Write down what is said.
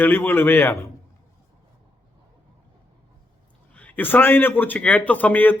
തെളിവുകൾ ഇവയാണ്. ഇസ്രായേലിനെ കുറിച്ച് കേട്ട സമയത്ത്.